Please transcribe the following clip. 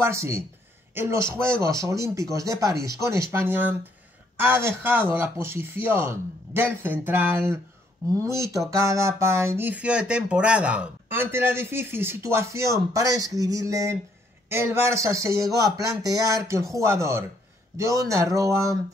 Cubarsí en los Juegos Olímpicos de París con España ha dejado la posición del central muy tocada para inicio de temporada. Ante la difícil situación para inscribirle, el Barça se llegó a plantear que el jugador de Ondarroa